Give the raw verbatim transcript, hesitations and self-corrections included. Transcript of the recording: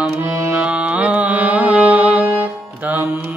না।